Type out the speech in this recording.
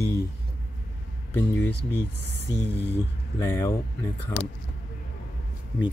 เป็น USB C แล้วนะครับ มี